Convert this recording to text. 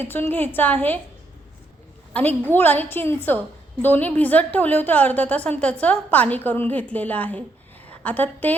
चेचून घ्यायचं आहे आणि गूळ आणि चिंच दोन्ही भिजत ठेवले होते अर्धा तास आणि त्याचं पाणी करून घेतलेलं आहे. आता ते.